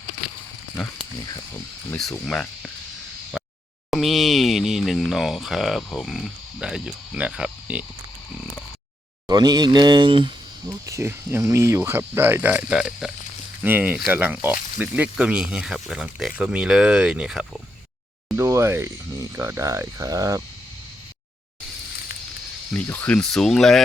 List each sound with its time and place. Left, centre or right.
2.0 s speech: centre
3.3 s a sound: centre
3.9 s speech: centre
9.2 s speech: right
10.7 s speech: right; by 13.1 s centre
13.6 s speech: right
18.3 s speech: right
22.7 s speech: left
23.3 s speech: centre